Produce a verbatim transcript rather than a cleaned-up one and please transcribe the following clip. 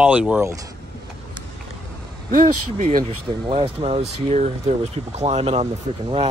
Wally World. This should be interesting. The last time I was here, there was people climbing on the freaking rack.